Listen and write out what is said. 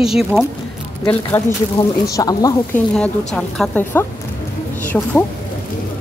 يجيبهم، قال لك غادي يجيبهم ان شاء الله. وكاين هادو تاع القطيفه، شوفوا.